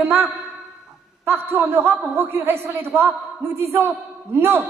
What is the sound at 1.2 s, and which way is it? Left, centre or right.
A man's voice, right.